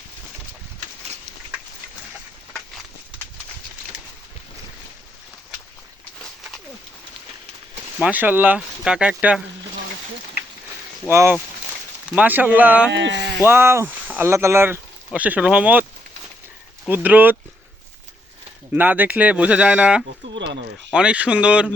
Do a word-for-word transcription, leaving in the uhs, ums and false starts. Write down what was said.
মাশাল্লাহ কাকা একটা, ওয়াও মাশাল্লাহ, ওয়াও, আল্লাহ তাআলার অশেষ রহমত, কুদরত, না দেখলে বোঝা যায় না। কত বড় আনারস। অনেক সুন্দর।